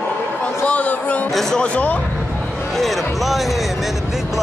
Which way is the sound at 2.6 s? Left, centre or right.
Centre.